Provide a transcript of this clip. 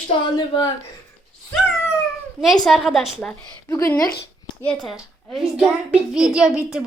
Tane var. Neyse arkadaşlar, bugünlük yeter. O yüzden bitti. Video bitti.